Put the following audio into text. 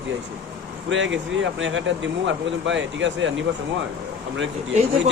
দিয়েছে, পুরে গেছি, আপনি 1000 টাকা দিমু আর ভাই ঠিক আছে, আর নিবার সময় আমরা একটু দিয়ে। এই যে।